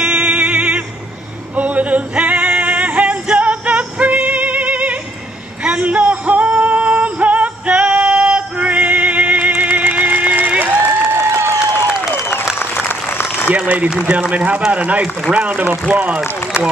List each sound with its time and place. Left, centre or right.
0.0 s music: right
5.6 s male singing: right
11.1 s a sound: right
12.1 s applause: left
13.5 s applause: right
14.3 s speech: right